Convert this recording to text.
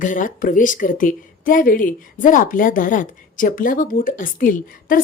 घरात प्रवेश करते त्यावेळी जर आपल्या दारात चपला व बूट असतील तर.